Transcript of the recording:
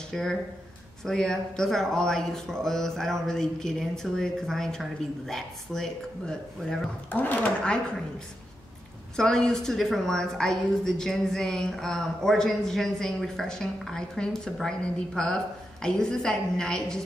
So yeah, those are all I use for oils. I don't really get into it because I ain't trying to be that slick, but whatever. I want to go on eye creams. So I only use two different ones. I use the GinZing, Origins GinZing Refreshing Eye Cream to brighten and depuff. I use this at night just